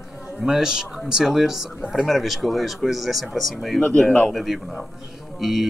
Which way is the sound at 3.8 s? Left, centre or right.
Centre.